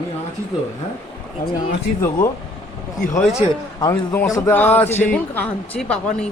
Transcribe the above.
আমি আছি তো, হ্যাঁ আমি আছি তো গো, কি হয়েছে? আমি তো তোমার সাথে আছি। দেখুন কাঁদছে, বাবা নেই।